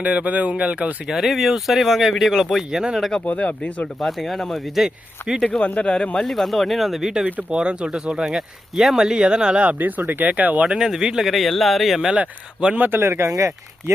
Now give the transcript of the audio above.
இருப்பது உங்கள் கௌசிகா ரிவ்யூ. சரி வாங்க வீடியோக்குள்ள போய் என்ன நடக்க போகுது அப்படின்னு சொல்லிட்டு பார்த்தீங்கன்னா, நம்ம விஜய் வீட்டுக்கு வந்துடுறாரு. மல்லி வந்த உடனே நான் அந்த வீட்டை விட்டு போகிறேன்னு சொல்லிட்டு சொல்கிறாங்க. ஏன் மல்லி, எதனால் அப்படின்னு சொல்லிட்டு கேட்க, உடனே அந்த வீட்டில் இருக்கிற எல்லாரும் என் மேலே வன்மத்தில் இருக்காங்க.